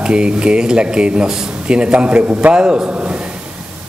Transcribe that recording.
Que es la que nos tiene tan preocupados.